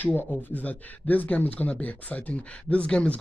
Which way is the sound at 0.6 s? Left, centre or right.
Left.